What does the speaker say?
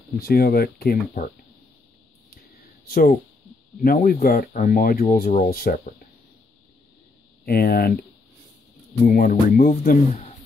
You see how that came apart? So now we've got our modules are all separate. And we want to remove them.